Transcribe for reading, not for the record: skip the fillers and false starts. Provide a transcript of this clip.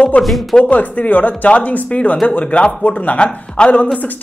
Poco team Poco X3 ஓட charging speed வந்து ஒரு கிராஃப் போட்டிருந்தாங்க. அதுல வந்து 60